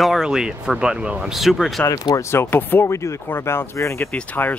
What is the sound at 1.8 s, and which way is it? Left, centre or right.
Speech, left.